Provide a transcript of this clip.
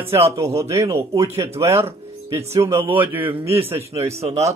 20-ту годину у четвер під цю мелодію місячної сонати.